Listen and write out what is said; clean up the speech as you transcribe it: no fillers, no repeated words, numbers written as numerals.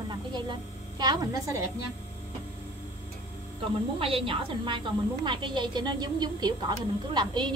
Mình làm cái dây lên, cái áo mình nó sẽ đẹp nha. Còn mình muốn may dây nhỏ thì mình may, còn mình muốn may cái dây cho nó giống giống kiểu cọ thì mình cứ làm y.